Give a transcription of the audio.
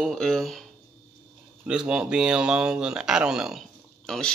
If this won't be in long, I don't know. On the